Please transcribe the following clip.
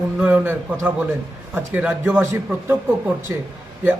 উন্নয়নের কথা বলেন। আজকে রাজ্যবাসী প্রত্যক্ষ করছে যে।